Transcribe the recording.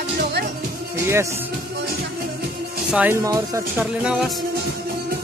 Yes, साहिल Mawar search कर लेना बस।